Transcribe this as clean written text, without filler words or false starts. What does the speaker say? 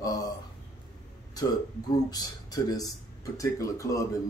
to groups to this particular club in